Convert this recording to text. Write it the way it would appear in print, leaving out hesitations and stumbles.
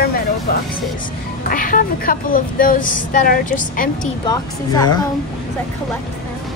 Metal boxes. I have a couple of those that are just empty boxes at home because I collect them.